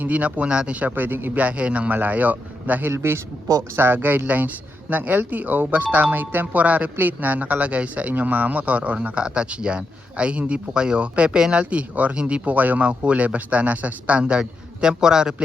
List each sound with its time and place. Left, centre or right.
0.0 s speech: right
2.9 s a man's voice: right
3.8 s speech: right
9.1 s speech: centre
11.6 s speech: right
12.5 s speech: right; by 15.4 s centre